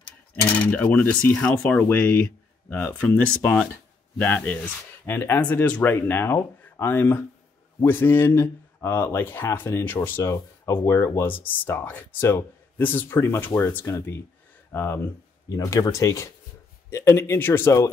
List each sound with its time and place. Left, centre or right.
0.5 s coin: centre
1.9 s speech: left
4.5 s speech: left
10.2 s speech: left
11.2 s speech: left
15.5 s speech: left